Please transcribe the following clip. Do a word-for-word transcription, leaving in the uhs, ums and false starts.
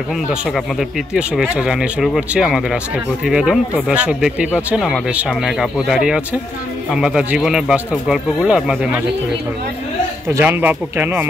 এরকম দর্শক, আপনাদের প্রীতি ও শুভেচ্ছা জানিয়ে শুরু করছি আমাদের আজকের প্রতিবেদন। তো দর্শক, দেখতেই পাচ্ছেন আমাদের সামনে এক আপু দাঁড়িয়ে আছে। আমরা তার জীবনের বাস্তব গল্পগুলো আপনাদের মাঝে তুলে ধরবো। তো জানবো আপু কেন।